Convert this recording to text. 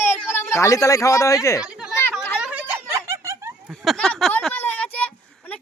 কালীতলায় খাওয়া দাওয়া হয়েছে? না, গোলমাল হয়ে গেছে। মানে।